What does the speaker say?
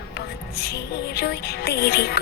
পথ রই দেরি।